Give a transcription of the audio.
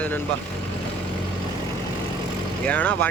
நண்பா. ஏன்னா.